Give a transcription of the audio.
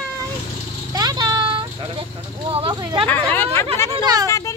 Tata. ও অবাক হয়ে গেছে।